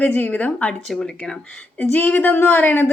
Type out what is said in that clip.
ജീവിതം അടിച്ചു പൊളിക്കണം. ജീവിതം എന്ന് പറയണത്.